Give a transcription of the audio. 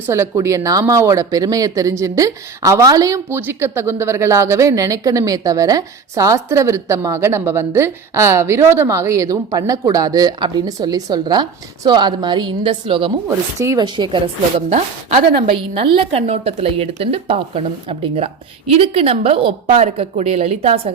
சொல்லக்கூடிய நாமாவோட பெருமையை தெரிஞ்சுட்டு அவாளையும் பூஜிக்க தகுந்தவர்களாகவே நினைக்கணுமே தவிர சாஸ்திர விருத்தமாக நம்ம வந்து விரோதமாக எதுவும் பண்ணக்கூடாது அப்படின்னு சொல்லி சொல்றா. ஸோ அது மாதிரி இந்த ஸ்லோகமும் ஒரு ஸ்ரீ வஷ்யகர ஸ்லோகம் தான். அதை நம்ம நல்ல கண்ணோட்டத்துல எடுத்துட்டு பார்க்கணும் அப்படிங்கிறா. இதுக்கு நம்ம ஒப்பா இருக்கக்கூடிய லலிதா.